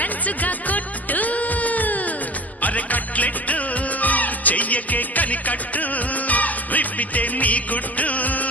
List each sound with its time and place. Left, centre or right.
0.0 s music: left